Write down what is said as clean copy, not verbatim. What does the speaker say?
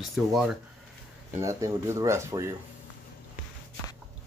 Distilled water, and that thing will do the rest for you.